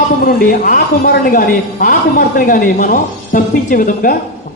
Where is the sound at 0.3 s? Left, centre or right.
Left.